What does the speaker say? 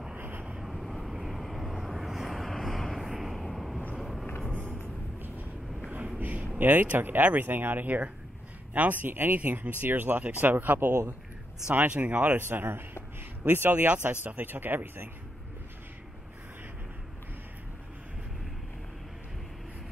Yeah, they took everything out of here. I don't see anything from Sears left except a couple of signs from the auto center. At least all the outside stuff, they took everything.